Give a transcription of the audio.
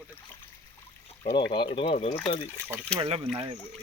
വേണോ? ഇടണോ? ഇടണോ? മതി. കുറച്ച് വെള്ളം.